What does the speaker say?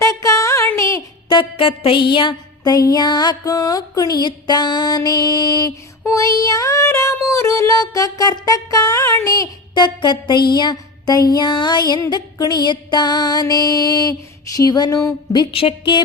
ಕಾಣೆ ತಕ್ಕ ತಯ್ಯ ತಯ್ಯಾಕೋ ಕುಣಿಯುತ್ತಾನೆ. ವಯ್ಯಾರ ಮೂರು ಲೋಕ ಕರ್ತ ಕಾಣೆ ತಕ್ಕ ತಯ್ಯ ತಯ್ಯ ಎಂದು ಕುಣಿಯುತ್ತಾನೆ. ಶಿವನು ಭಿಕ್ಷಕ್ಕೆ.